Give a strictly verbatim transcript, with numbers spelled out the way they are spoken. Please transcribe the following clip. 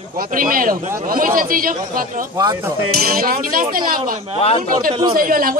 Primero, muy sencillo, cuatro. Cuatro. Ay, les quitaste el agua. Uno que puse yo el agua.